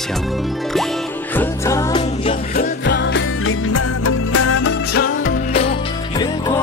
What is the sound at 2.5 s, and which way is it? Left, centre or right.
Music, left.